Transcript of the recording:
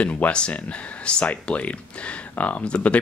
Wesson sight blade. But they